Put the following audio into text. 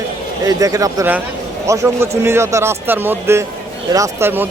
এই দেখেন আপনারা অসংখ্য সুন্নি জনতা রাস্তার মধ্যে।